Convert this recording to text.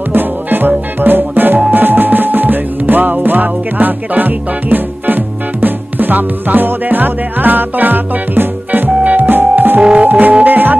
電話をかけた時、散歩で会った時、公園で会